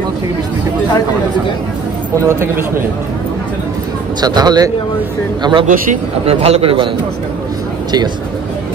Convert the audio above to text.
15 থেকে 20 মিনিট। আচ্ছা, তাহলে আমরা বসি, আপনার ভালো করে বানান। ঠিক আছে।